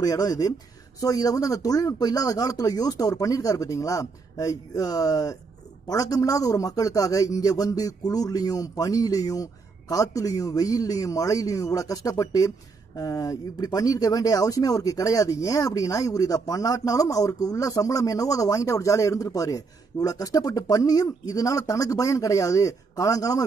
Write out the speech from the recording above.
இடம் இது. ஸோ இதை வந்து அந்த தொழில்நுட்பம் இல்லாத காலத்தில் யோசித்து அவர் பண்ணியிருக்காரு பார்த்தீங்களா. பழக்கமில்லாத ஒரு மக்களுக்காக இங்கே வந்து குளிர்லையும் பனியிலையும் காத்துலையும் வெயில்லையும் மழையிலையும் இவ்வளோ கஷ்டப்பட்டு இப்படி பண்ணியிருக்க வேண்டிய அவசியமே அவருக்கு கிடையாது. ஏன் அப்படின்னா இவர் இதை பண்ணாட்டினாலும் அவருக்கு உள்ள சம்பளம் என்னவோ அதை வாங்கிட்டு அவர் ஜாலியாக இருந்திருப்பாரு. இவ்வளோ கஷ்டப்பட்டு பண்ணியும் இதனால தனக்கு பயன் கிடையாது. காலங்காலமாக.